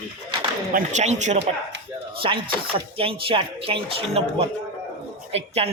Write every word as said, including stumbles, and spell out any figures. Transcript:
पंच्याऐंशी रुपये, शहाऐंशी, सत्याऐंशी, अठ्ठ्याऐंशी, नव्वद, एक्क्याण्णव.